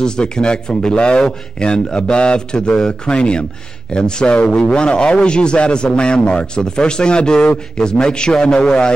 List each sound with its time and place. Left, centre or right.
0.0 s a man's voice: left